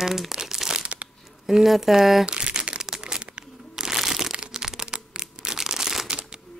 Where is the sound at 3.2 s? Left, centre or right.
Right.